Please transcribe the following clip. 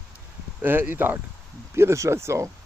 I tak, pierwsze co,